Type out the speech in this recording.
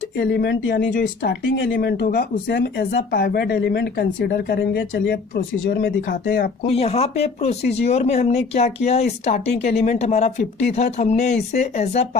Element यानी जो starting element होगा उसे हम as a pivot element consider करेंगे। चलिए अब प्रोसीजर में दिखाते हैं आपको। यहाँ पे प्रोसीजर में हमने क्या किया, स्टार्टिंग एलिमेंट हमारा 50 था, हमने इसे एज अ।